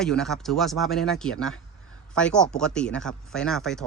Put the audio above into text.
อยู่นะครับ ถือว่าสภาพไม่ได้น่าเกลียดนะ ไฟก็ออกปกตินะครับ ไฟหน้าไฟถอย